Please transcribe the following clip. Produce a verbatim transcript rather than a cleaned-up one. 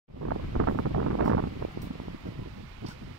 (no speech)